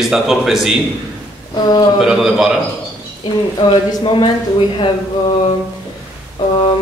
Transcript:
Vizitatori pe zi, în perioada de vară. In this moment we have